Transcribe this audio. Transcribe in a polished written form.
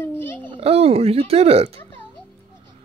Oh, you did it.